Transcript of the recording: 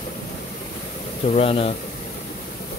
To run a